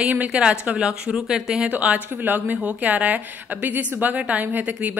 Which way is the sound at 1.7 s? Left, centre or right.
Right.